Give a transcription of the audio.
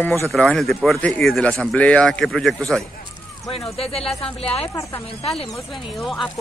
¿Cómo se trabaja en el deporte y desde la Asamblea qué proyectos hay? Bueno, desde la Asamblea Departamental hemos venido